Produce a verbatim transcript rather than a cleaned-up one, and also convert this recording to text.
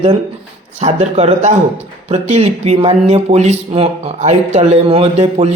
सादर करत आहोत. प्रतिलिपी मान्य पोलीस मो आयुक्तालय महोदय, पोलीस.